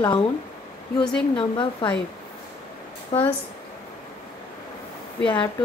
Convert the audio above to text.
Clown using number 5. First we have to